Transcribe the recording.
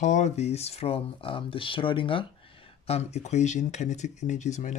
Call this from the Schrödinger equation, kinetic energy is minus.